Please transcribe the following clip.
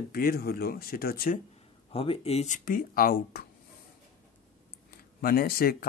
বের হলো সেটা হচ্ছে হবে এইচপি আউট, মানে সে।